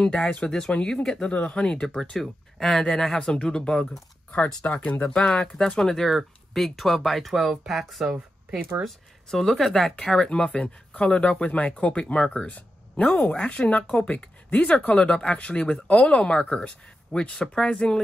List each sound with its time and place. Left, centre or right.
0.0 s speech: centre
1.3 s speech: left
4.6 s speech: left
5.8 s speech: centre
6.0 s speech: centre
8.8 s speech: centre
10.3 s speech: left
12.4 s speech: left
13.4 s speech: left